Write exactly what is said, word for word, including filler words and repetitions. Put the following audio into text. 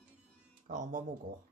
Come on, one more go.